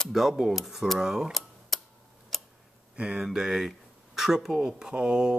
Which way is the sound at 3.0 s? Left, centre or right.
Centre.